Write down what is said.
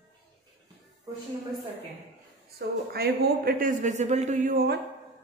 Question number second. So I hope it is visible to you all.